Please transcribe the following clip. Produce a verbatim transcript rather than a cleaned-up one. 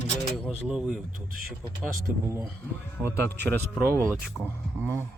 Я його зловив тут. Ще попасти було. Отак через проволочку. Ну,